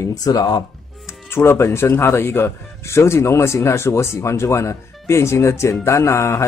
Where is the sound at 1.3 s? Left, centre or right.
Left.